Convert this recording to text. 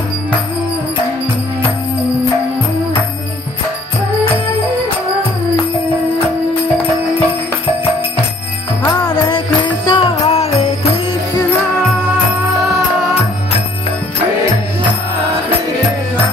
Hare Krishna, Hare Krishna, Krishna Krishna.